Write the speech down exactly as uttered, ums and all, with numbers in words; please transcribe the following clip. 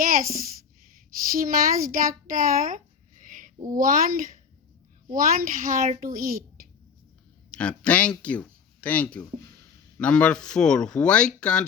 Yes, Shima's doctor want want her to eat. হ্যাঁ thank you thank you number four why can't.